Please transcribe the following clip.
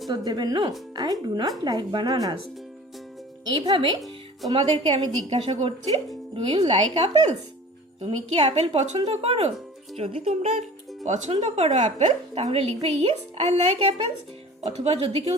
উত্তর দেবে, "No, I do not like bananas." এইভাবে তোমাদেরকে আমি জিজ্ঞাসা করছি, "Do you like apples?" তুমি কি আপেল পছন্দ করো? যদি তোমরা পছন্দ করো আপেল, তাহলে লিখবে, "Yes, I like apples." অথবা যদি কেউ